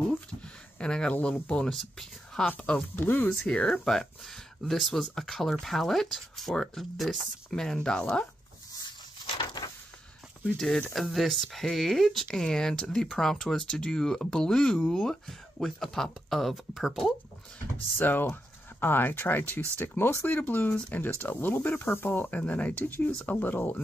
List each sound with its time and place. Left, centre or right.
0.7 s speech: centre
1.7 s speech: centre
2.7 s speech: centre
3.0 s speech: left
3.3 s speech: centre
6.8 s speech: centre
7.5 s speech: centre
11.0 s speech: centre
17.9 s speech: left
19.8 s speech: left
20.3 s speech: left
21.8 s speech: left